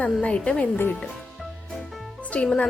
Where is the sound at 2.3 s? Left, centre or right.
Left.